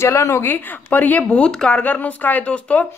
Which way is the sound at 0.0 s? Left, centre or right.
Left.